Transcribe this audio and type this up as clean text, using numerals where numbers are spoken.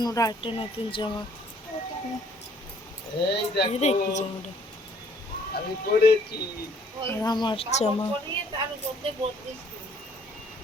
ওরা একটা নতুন জামা। এই দেখো। দেখি জামাটা। আমি পরেছি। আর আমার জামা। তার মধ্যে।